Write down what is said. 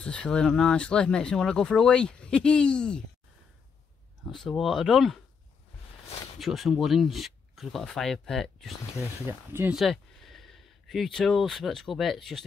Just filling up nicely, makes me want to go for a wee. That's the water done. Chuck some wood in, because I've got a fire pit, just in case I get opportunity. A few tools, electrical bits, just